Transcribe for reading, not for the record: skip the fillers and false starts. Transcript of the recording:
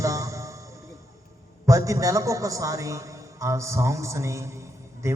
ప్రతి నెలకొకసారి ఆ సాంగ్స్ని.